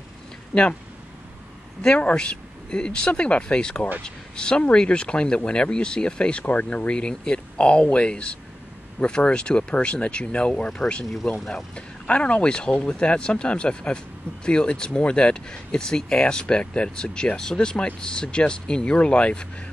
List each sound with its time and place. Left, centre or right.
1.8 s speech: left
11.2 s speech: centre
11.7 s speech: left